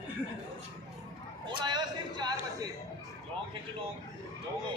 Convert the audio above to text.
ہن آئے ہو صرف چار بچے۔ لونگ کھچ، لونگ۔